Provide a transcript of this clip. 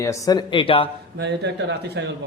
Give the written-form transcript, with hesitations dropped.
আসছেন এটা? ভাই, এটা একটা রাতি সাইওয়াল।